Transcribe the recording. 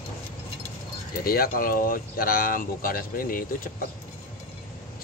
Jadi ya kalau cara bongkarnya seperti ini itu cepat.